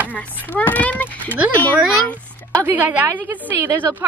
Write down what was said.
My slime. This is boring. Okay guys, as you can see, there's a part.